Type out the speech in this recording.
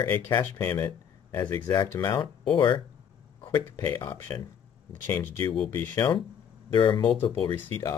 A cash payment as exact amount or QuickPay option. The change due will be shown. There are multiple receipt